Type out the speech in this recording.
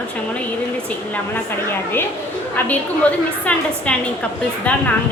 விஷயங்களும் இருந்துச்சு, இல்லாமலாம் கிடையாது. அப்படி இருக்கும்போது miss understanding couples தான் நாங்கள்.